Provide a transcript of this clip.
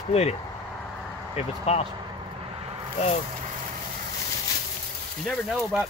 Split it if it's possible. So you never know about